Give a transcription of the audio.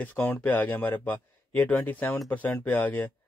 Discount पे आ गया हमारे पास, ये 27% पे आ गया।